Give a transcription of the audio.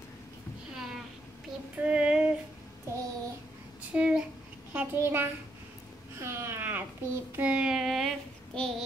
Happy birthday to Katrina. Happy birthday.